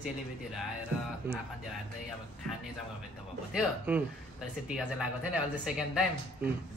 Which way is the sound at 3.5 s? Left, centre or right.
Centre.